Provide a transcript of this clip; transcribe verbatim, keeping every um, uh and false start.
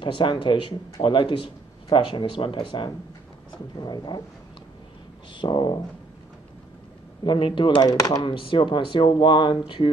Percentage, or like this fraction is one percent, something like that. So let me do like from zero point zero one to.